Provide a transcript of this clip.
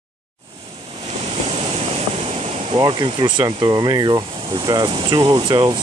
Walking through Santo Domingo, we passed two hotels.